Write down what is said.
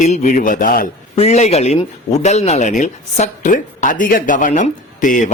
விழுவதால் பிள்ளைகளின் உடல் நலனில் சற்று அதிக கவனம் தேவை.